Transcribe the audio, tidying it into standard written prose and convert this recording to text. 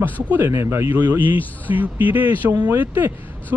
そこでね、いろいろインスピレーションを得て、そ